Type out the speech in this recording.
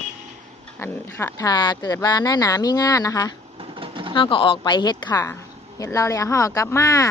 อันค่ะถ้าเกิดว่าในหนามีงานนะคะ เฮาก็ออกไปเฮ็ดค่ะเฮ็ดเราแล้วเฮาก็กลับมา